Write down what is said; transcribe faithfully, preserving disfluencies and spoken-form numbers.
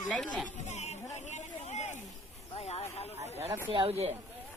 લઈને ઝડપથી આવજે.